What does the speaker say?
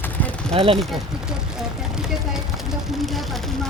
அதில் நிற்கும். கற்பிக்க இந்த புனித பத்திமா.